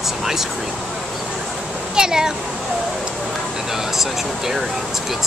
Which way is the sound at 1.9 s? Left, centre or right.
Centre.